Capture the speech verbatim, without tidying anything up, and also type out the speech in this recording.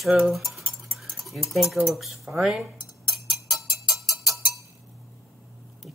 So, you think it looks fine? You